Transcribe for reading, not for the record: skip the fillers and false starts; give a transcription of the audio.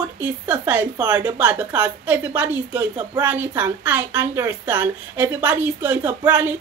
Is suffering for the bad, because everybody is going to brand it, and I understand everybody is going to brand it.